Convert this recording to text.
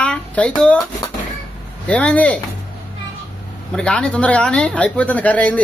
చైతు ఏమైంది మరి? కానీ తొందరగా కానీ అయిపోతుంది, కర్రీ అయింది.